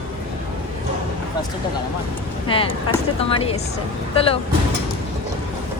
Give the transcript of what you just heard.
ফার্স্টেরটা কার, আমার? হ্যাঁ, ফার্স্টে তোমারই এসছে। চলো।